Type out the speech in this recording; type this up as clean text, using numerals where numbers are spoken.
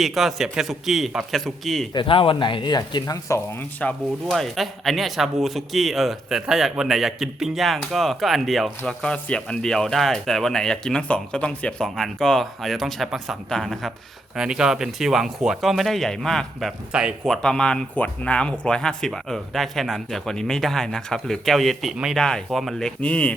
ก็เสียบแค่สุกี้ปรับแค่สุกี้ แต่ถ้าวันไหนอยากกินทั้งสองชาบูด้วย เอ๊ะอันเนี้ยชาบูสุกี้เออแต่ถ้าอยากวันไหนอยากกินปิ้งย่างก็อันเดียว แล้วก็เสียบอันเดียวได้ แต่วันไหนอยากกินทั้งสองก็ต้องเสียบสองอัน ก็อาจจะต้องใช้ปลั๊กสามตานะครับอันนี้ก็เป็นที่วางขวดก็ไม่ได้ใหญ่มากแบบใส่ขวดประมาณขวดน้ำ650อ่ะเออได้แค่นั้นใหญ่กว่านี้ไม่ได้นะครับหรือแก้วเยติไม่ได้เพราะว่ามันเล็กนี่